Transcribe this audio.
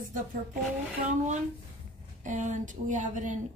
This is the purple brown one, and we have it in